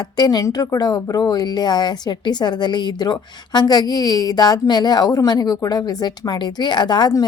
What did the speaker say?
ಅತ್ತೆ ನೆಂಟರು ಕೂಡ ಒಬ್ಬರು ಇಲ್ಲಿ ಶೆಟ್ಟಿ ಸರದಲ್ಲಿ ಇದ್ದರು. ಹಾಗಾಗಿ ಇದಾದಮೇಲೆ ಅವ್ರ ಮನೆಗೂ ಕೂಡ ವಿಸಿಟ್ ಮಾಡಿದ್ವಿ. ಅದಾದಮೇಲೆ.